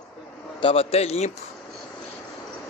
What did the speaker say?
Tava até limpo.